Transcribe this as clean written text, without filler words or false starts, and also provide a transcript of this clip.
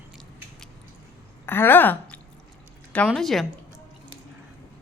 Hello, কেমন হয়েছে?